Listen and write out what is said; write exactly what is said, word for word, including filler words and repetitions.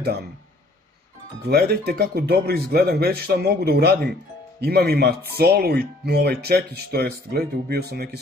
Gledajte kako dobro izgledam, gledajte šta mogu da uradim. Imam i macolu i ovaj čekić, to jest, gledajte, ubio sam neki.